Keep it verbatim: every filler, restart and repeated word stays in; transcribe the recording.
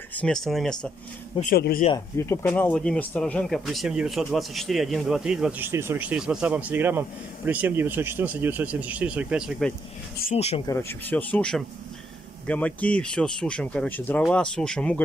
С места на место. Ну все, друзья, YouTube канал Владимир Стороженко, плюс семь девятьсот двадцать четыре сто двадцать три двадцать четыре сорок четыре с WhatsApp, с Телеграмом, плюс семь девятьсот четырнадцать девятьсот семьдесят четыре сорок пять сорок пять. Сушим, короче, все сушим. Гамаки, все сушим, короче, дрова сушим, уголь.